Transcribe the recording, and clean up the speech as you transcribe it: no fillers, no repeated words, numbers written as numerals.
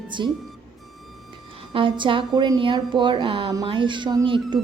আর চা করে নেওয়ার পর মায়ের সঙ্গে একটু।